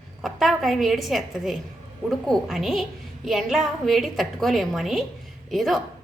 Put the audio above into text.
కొత్త ఆవకాయ వేడి చేస్తుంది ఉడుకు అని, ఎండల వేడి తట్టుకోలేము అని ఏదో.